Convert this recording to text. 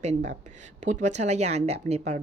เป็นแบบพุทธวัชรยานแบบเนปาล